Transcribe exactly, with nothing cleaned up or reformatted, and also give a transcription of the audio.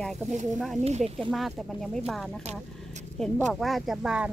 ยายก็ไม่รู้เนาะอันนี้เบญจมาศแต่มันยังไม่บานนะคะ เห็นบอกว่าจะบาน